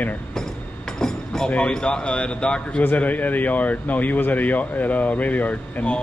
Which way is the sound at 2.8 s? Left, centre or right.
Left.